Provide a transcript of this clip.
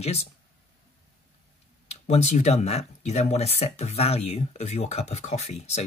Once you've done that, you then want to set the value of your cup of coffee. So